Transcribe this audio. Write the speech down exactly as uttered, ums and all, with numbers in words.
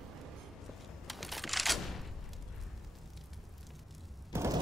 (no speech)